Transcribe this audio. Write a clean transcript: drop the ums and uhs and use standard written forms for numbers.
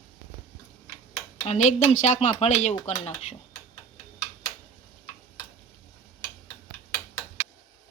અને એકદમ શાકમાં ભળે એવું કરી નાખશું.